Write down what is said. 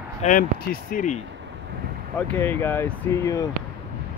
Empty city. Okay guys, see you.